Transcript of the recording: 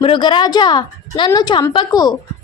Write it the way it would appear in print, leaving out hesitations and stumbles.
మృగరాజా, నన్ను చంపకు.